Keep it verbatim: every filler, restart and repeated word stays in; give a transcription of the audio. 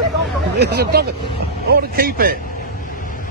There's a dog. I want to keep it.